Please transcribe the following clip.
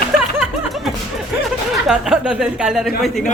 Shout out daw sa Coloring Boys. Tingnan.